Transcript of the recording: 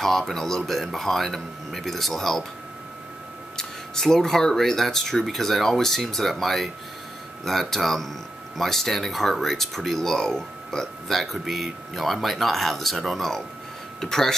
Top and a little bit in behind, and maybe this will help. Slowed heart rate, that's true, because it always seems that my standing heart rate's pretty low, but that could be, you know, I might not have this, I don't know. Depression.